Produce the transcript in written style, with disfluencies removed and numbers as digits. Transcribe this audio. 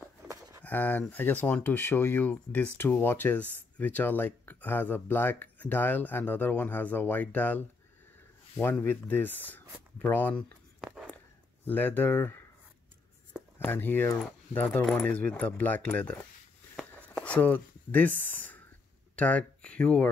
And I just want to show you these two watches, which are like has a black dial and the other one has a white dial. One with this brown leather, and here the other one is with the black leather. So this TAG Heuer.